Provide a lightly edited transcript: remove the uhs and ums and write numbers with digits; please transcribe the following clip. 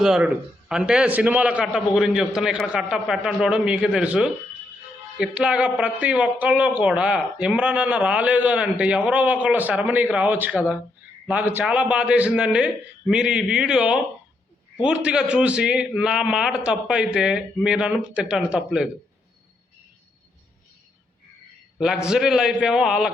దారుడు అంటే సినిమాల కట్టప్ప గురించి చెప్తున్నా. ఇక్కడ కట్టప్ప పెట్టంటాడో మీకే తెలుసు. ఇట్లాగా ప్రతి ఒక్కళ్ళు కూడా ఇమ్రాన్ అన్న రాలేదు అని అంటే ఎవరో ఒకళ్ళు శరమణికి రావచ్చు కదా. నాకు చాలా బాధేసిందండి. మీరు ఈ వీడియో పూర్తిగా చూసి నా మాట తప్పు అయితే మీరు నన్ను తిట్టండి, తప్పులేదు. లగ్జరీ లైఫ్ ఏమో వాళ్ళ.